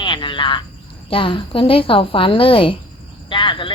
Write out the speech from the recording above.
นั่นล่ะ จ้าเพิ่นได้เข้าฝันเลย จ้าก็เล